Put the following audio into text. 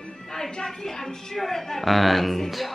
And